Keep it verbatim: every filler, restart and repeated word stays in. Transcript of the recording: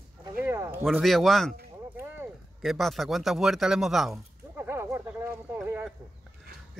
Buenos días. Buenos días, Juan. ¿Qué pasa? ¿Cuántas vueltas le hemos dado? Yo qué sé la huerta que le damos todos los días a esto.